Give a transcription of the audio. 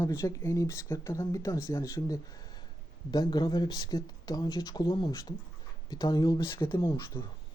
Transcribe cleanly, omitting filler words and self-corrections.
En iyi bisikletlerden bir tanesi. Yani şimdi ben gravel bisiklet daha önce hiç kullanmamıştım. Bir tane yol bisikletim olmuştu.